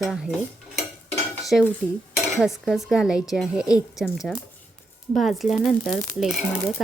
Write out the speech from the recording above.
आहे. शेवटी खसखस घालायची आहे 1 चमचा. भाजल्यानंतर प्लेटमध्ये.